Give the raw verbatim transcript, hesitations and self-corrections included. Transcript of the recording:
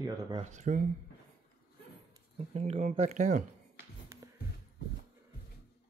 The other bathroom, and then going back down.